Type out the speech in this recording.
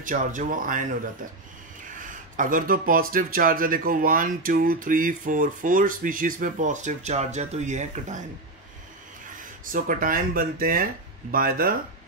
Charge है वो ion हो जाता है। अगर तो पॉजिटिव चार्ज है, देखो 1 2 3 4, 4 स्पीशीज पे पॉजिटिव चार्ज है तो ये है कटायन। सो कटायन बनते हैं बाय the